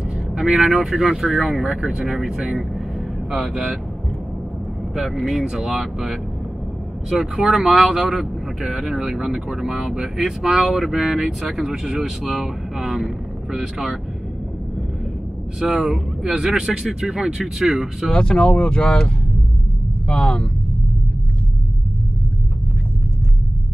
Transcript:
I mean, I know if you're going for your own records and everything, that means a lot, but so quarter mile, that would have, okay, I didn't really run the quarter mile, but eighth mile would have been 8 seconds, which is really slow for this car. So yeah, 0 to 60, 3.22. So that's an all-wheel drive.